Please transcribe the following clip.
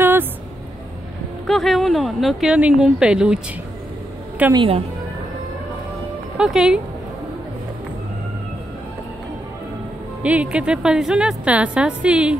Coge uno, no quiero ningún peluche. Camina. Ok. ¿Y qué te parece unas tazas? Sí.